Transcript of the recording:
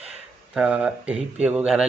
तो यही पे एगो गाना।